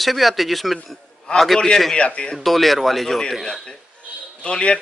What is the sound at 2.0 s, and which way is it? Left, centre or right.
Speech, left.